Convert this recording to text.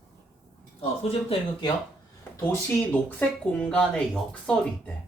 소재부터 읽을게요. 도시 녹색 공간의 역설이 있대.